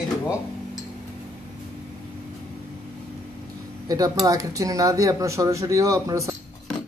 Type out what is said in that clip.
দেব। এটা আপনার আখের চিনি না দিয়ে আপনার সরাসরিও আপনারা।